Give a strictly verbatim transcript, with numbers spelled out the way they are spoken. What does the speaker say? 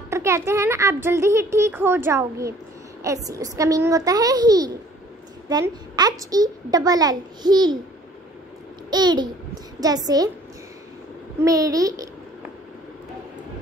Doctor कहते हैं ना आप जल्दी ही ठीक हो जाओगे, ऐसी उसका मीनिंग होता है heel. Then H E double L heel, एड़ी। जैसे मेरी।